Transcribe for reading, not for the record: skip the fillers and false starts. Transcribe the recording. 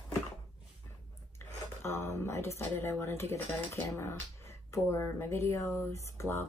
I decided I wanted to get a better camera for my videos, vlog.